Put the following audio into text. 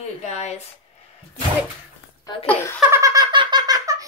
Guys. Okay.